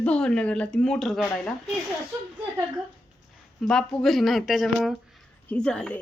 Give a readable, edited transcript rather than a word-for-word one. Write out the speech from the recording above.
भवानीनगरला ती मोटर जोडायला. बापू घरी नाही, त्याच्यामुळं ही झाले.